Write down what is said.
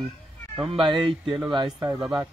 Nomba 8 elo baisa eba ba.